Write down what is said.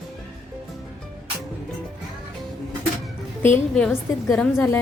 तेल व्यवस्थित गरम झालं.